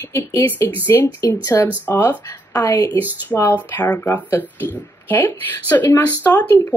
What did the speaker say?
It is exempt in terms of IAS 12 paragraph 15. Okay, so in my starting